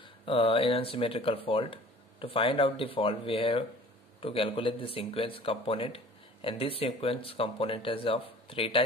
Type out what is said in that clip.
In unsymmetrical fault, to find out the fault, we have to calculate the sequence component, and this sequence component is of three types.